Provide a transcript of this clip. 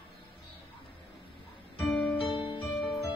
(no speech)